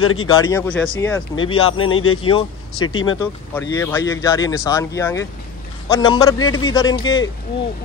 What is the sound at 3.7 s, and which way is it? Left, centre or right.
Speech, centre.